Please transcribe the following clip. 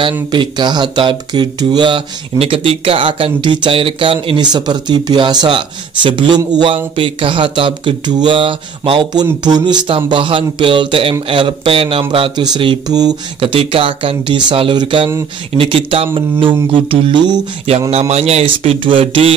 PKH tahap kedua ini ketika akan dicairkan ini seperti biasa, sebelum uang PKH tahap kedua maupun bonus tambahan BLT MRP 600.000 ketika akan disalurkan, ini kita menunggu dulu yang namanya SP2D.